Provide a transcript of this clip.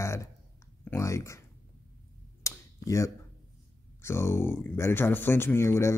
Like, yep. So you better try to flinch me or whatever.